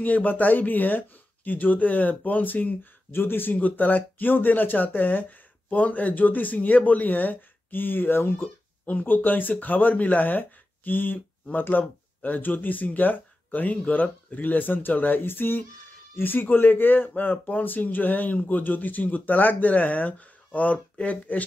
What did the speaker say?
ये बताई भी है कि पवन सिंह ज्योति सिंह को तलाक क्यों देना चाहते हैं। ज्योति सिंह ये बोली है कि उनको कहीं से खबर मिला है कि मतलब ज्योति सिंह का कहीं गलत रिलेशन चल रहा है। इसी को लेके पवन सिंह जो है उनको ज्योति सिंह को तलाक दे रहे हैं। और एक।